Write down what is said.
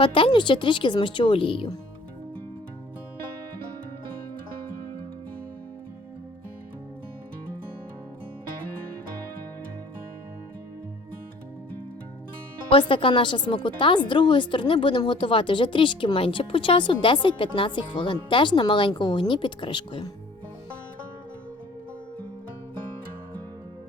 Пательню ще трішки змащу олією. Ось така наша смакота. З другої сторони будемо готувати вже трішки менше по часу, 10-15 хвилин, теж на маленькому вогні під кришкою.